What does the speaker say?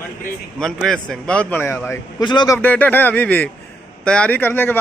मनप्रीत सिंह, बहुत बढ़िया भाई। कुछ लोग अपडेटेड हैं अभी भी तैयारी करने के बाद।